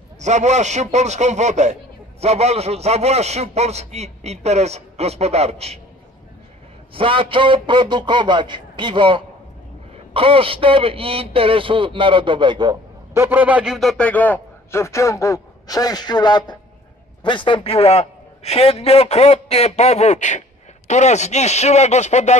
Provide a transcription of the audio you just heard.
Zawłaszczył polską wodę, zawłaszczył polski interes gospodarczy. Zaczął produkować piwo kosztem interesu narodowego. Doprowadził do tego, że w ciągu 6 lat wystąpiła siedmiokrotnie powódź, która zniszczyła gospodarkę.